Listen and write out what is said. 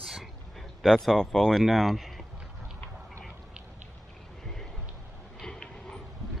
That's all falling down.